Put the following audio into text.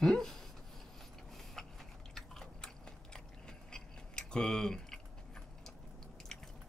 응? 그.